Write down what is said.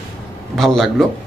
ভাল লাগলো।